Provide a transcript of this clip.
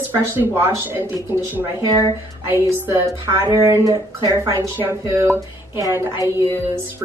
Freshly washed and deep conditioned my hair. I used the Pattern Clarifying Shampoo and I used